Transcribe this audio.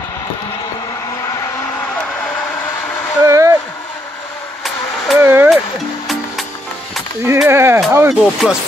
Yeah, how is 4 plus.